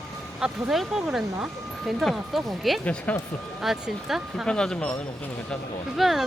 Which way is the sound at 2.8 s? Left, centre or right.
Left.